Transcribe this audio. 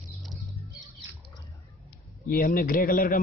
ये हमने grey colour का।